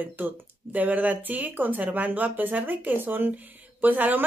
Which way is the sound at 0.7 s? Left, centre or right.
Right.